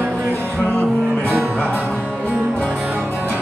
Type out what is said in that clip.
Coming round.